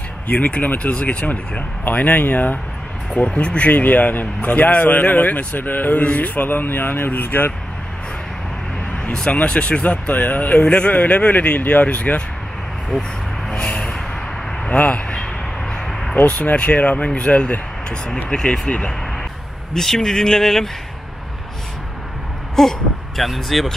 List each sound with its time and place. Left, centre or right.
0.6 s speech: left
3.2 s speech: left
9.3 s speech: left
9.8 s speech: left
10.6 s speech: left
13.5 s a sound: left
15.7 s a sound: centre
16.3 s speech: left
18.0 s speech: centre
22.6 s speech: centre